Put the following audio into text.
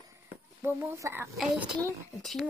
One more for A's team and two.